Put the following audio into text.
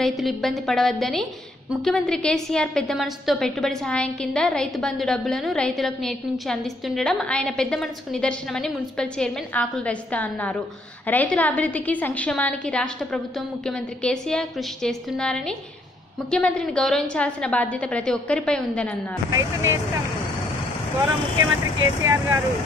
రైతులు ఇబ్బంది పడవద్దని ముఖ్యమంత్రి కేసీఆర్ పెద్ద మనసుతో పెట్టుబడి సహాయం కింద రైతు బంధు డబ్బులను రైతులకు నేటి నుంచి అందిస్తుండడం ఆయన పెద్ద మనసుకు నిదర్శనమని మున్సిపల్ చైర్మన్ ఆకుల రజిత అన్నారు. రైతుల అభివృద్ధికి, సంక్షేమానికి రాష్ట్ర ప్రభుత్వం, ముఖ్యమంత్రి కేసీఆర్ కృషి చేస్తున్నారని, ముఖ్యమంత్రిని గౌరవించాల్సిన బాధ్యత ప్రతి ఒక్కరిపై ఉందని అన్నారు. రైతు నేస్తం గౌరవ ముఖ్యమంత్రి కేసీఆర్ గారు.